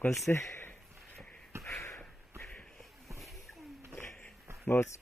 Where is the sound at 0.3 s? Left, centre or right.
Left.